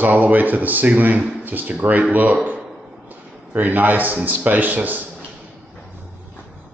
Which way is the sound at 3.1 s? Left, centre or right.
Right.